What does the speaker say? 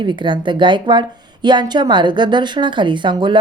विक्रांत गायकवाड यांच्या मार्गदर्शनाखाली सांगोला.